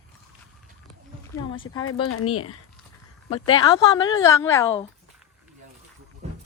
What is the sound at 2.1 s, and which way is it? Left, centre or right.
Speech, left.